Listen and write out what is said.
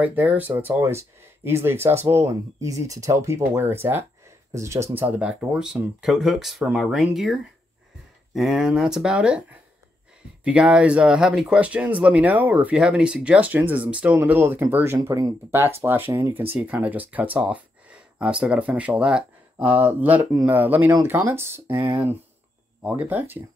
Right there, so it's always easily accessible and easy to tell people where it's at because it's just inside the back door. Some coat hooks for my rain gear, and that's about it. If you guys have any questions, let me know, or if you have any suggestions, as I'm still in the middle of the conversion, putting the backsplash in, you can see it kind of just cuts off. I've still got to finish all that. Let me know in the comments, and I'll get back to you.